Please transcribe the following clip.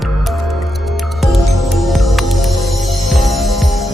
(no speech)